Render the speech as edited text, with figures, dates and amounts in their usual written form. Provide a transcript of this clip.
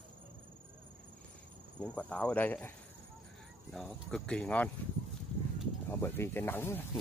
Những quả táo ở đây ấy, nó cực kỳ ngon. Đó, bởi vì cái nắng.